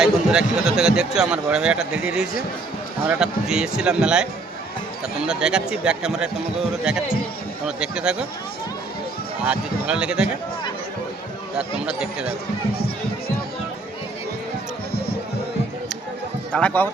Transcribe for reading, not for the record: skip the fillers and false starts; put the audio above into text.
বন্ধুরা, কি কোথা থেকে দেখছো? আমার বড় ভাই একটা দাঁড়িয়ে রয়েছে। আমরা একটা পুজো এসেছিলাম মেলায়, তা তোমরা দেখাচ্ছি, ব্যাক ক্যামেরায় তোমাকে ওরা দেখাচ্ছি, তোমরা দেখতে থাকো। আর যদি ভালো লেগে থাকে তা তোমরা দেখতে থাকো। তারা কখন?